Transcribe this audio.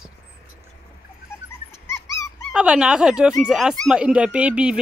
Aber nachher dürfen sie erstmal in der Baby.